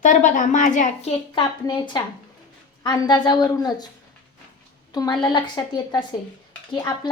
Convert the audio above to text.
तर बघा, माझ्या केक कापण्याच्या अंदाजावरूनच तुम्हाला लक्षात येत असेल की आपला.